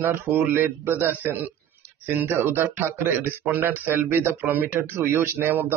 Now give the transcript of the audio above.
Who led by the Shinde Uddhav Thackeray respondent shall be the permitted to use name of the.